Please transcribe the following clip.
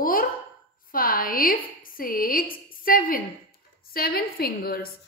5, 6, 7. 7 fingers.